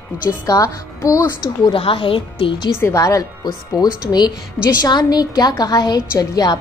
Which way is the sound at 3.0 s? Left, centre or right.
Left.